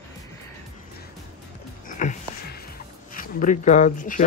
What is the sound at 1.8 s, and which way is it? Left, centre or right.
Music, left.